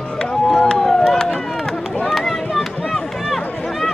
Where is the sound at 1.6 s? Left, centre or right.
Centre.